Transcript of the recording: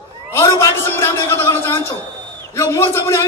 अरू पार्टीसँग पनि हामीले एकता गर्न चाहन्छौँ। यो मोर्चा पनि।